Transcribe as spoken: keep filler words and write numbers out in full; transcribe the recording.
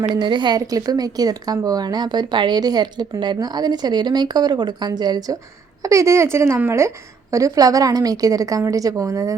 നമ്മളിന്നൊരു hair clip make ചെയ്തെടുക്കാൻ പോവുകയാണ്. അപ്പോൾ ഒരു പഴയൊരു ഹെയർ ക്ലിപ്പ് ഉണ്ടായിരുന്നു, അതിന് ചെറിയൊരു മേക്ക് ഓവർ കൊടുക്കാമെന്ന് വിചാരിച്ചു. അപ്പോൾ ഇത് വെച്ചിട്ട് നമ്മൾ ഒരു ഫ്ലവറാണ് മേക്ക് ചെയ്തെടുക്കാൻ വേണ്ടിയിട്ട് പോകുന്നത്.